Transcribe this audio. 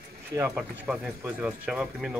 Și ea a participat în expoziție la Suceava, primind.